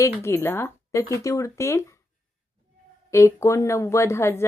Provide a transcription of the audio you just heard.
एक गेला तर किती उरतील? 89,000.